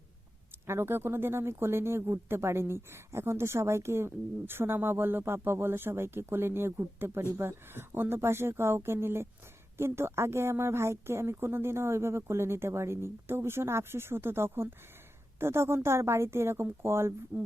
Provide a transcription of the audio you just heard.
আর ওকে কোনোদিন আমি কোলে নিয়ে ঘুরতে পারিনি। এখন তো সবাইকে সোনামা বলো, পাপা বলো, সবাইকে কোলে নিয়ে ঘুরতে পারি বা অন্য পাশে কাউকে নিলে, কিন্তু আগে আমার ভাইকে আমি কোনোদিনও ওইভাবে কোলে নিতে পারিনি। তো ভীষণ আফসোস হতো তখন। তো তখন তো আর বাড়িতে এরকম কল।